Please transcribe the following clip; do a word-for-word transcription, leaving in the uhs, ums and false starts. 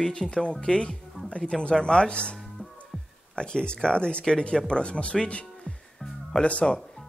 Suíte, então, ok. Aqui temos armários. Aqui a escada, à esquerda aqui é a próxima suíte. Olha só.